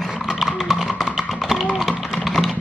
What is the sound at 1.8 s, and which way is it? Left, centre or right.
Typing, centre.